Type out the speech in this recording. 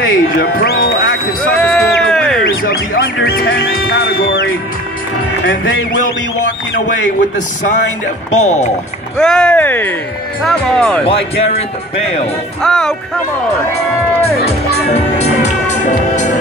Age, Proactive Soccer School, the winners of the under 10 category, and they will be walking away with the signed ball. Hey, come on! By Gareth Bale. Oh, come on!